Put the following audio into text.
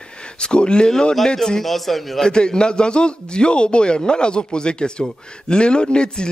Parce que lelo neti yo oboya, nga nazopose question lelo neti.